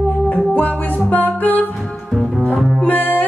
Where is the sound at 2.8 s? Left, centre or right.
Left.